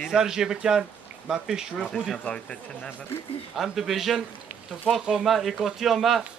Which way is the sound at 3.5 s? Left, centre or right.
Centre.